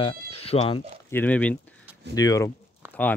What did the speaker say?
Şu an 20.000 diyorum.